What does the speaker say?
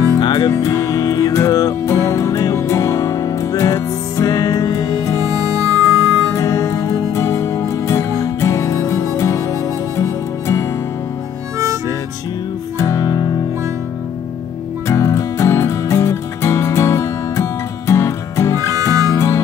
I could be the only one that set you free.